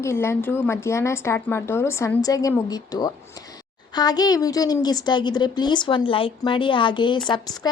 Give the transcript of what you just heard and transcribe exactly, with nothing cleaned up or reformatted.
ಇಲ್ಲಾಂದ್ರೂ ಮಧ್ಯಾಹ್ನ ಸ್ಟಾರ್ಟ್ ಮಾಡಿದವರು ಸಂಜೆಗೆ ಮುಗೀತು. ಹಾಗೆ ಈ ವಿಡಿಯೋ ನಿಮ್ಗೆ ಇಷ್ಟ ಆಗಿದ್ದರೆ ಪ್ಲೀಸ್ ಒಂದು ಲೈಕ್ ಮಾಡಿ, ಹಾಗೆ ಸಬ್ಸ್ಕ್ರೈಬ್.